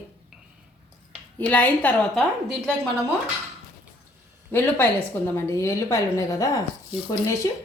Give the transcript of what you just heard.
ఇలా అయిన తర్వాత దీంట్లోకి మనము వెల్లుల్లిపాయలు వేసుకుందామండి. ఈ వెల్లుల్లిపాయలు ఉన్నాయి కదా, ఇవి కొన్నేసి.